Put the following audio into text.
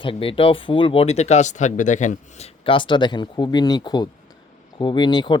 থাকবে, এটাও ফুল বডিতে কাজ থাকবে। দেখেন কাজটা দেখেন, খুবই নিখুঁত, খুবই নিখুঁত।